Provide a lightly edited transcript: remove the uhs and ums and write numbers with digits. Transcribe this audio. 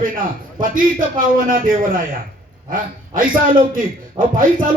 ना पतित पावना देवराया. हा, ऐसा अलौकिक. अहो, पायी चालू.